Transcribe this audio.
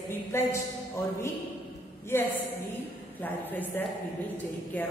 We pledge or we, yes, we clarify that we will take care.